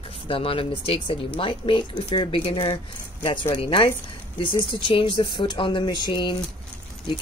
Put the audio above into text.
The amount of mistakes that you might make if you're a beginner. That's really nice. This is to change the foot on the machine. You